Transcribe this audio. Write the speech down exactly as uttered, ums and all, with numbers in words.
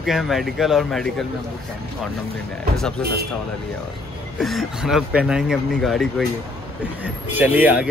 हैं मेडिकल, और मेडिकल में हम लोग कॉन्डम लेने आए थे, सबसे सस्ता वाला लिया और, और अब पहनाएंगे अपनी गाड़ी को ये। चलिए आगे।